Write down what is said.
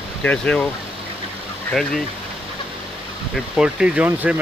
कैसे हो? सर जी, ये पोल्ट्री जोन से।